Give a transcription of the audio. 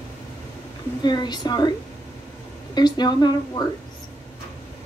I'm very sorry. There's no amount of words.